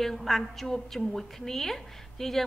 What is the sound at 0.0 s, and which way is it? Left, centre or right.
A woman's voice, centre.